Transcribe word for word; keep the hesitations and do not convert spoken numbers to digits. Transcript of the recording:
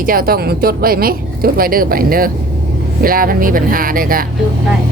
เจ้าต้องจดไว้ไหมจดไว้เด้อไปเด้อ เวลามันมีปัญหาได้ก็ จุดไป